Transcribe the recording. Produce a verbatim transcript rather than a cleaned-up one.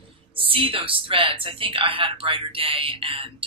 See those threads. I think I Had a Brighter Day and